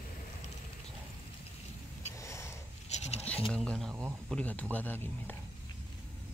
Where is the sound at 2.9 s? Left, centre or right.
Left.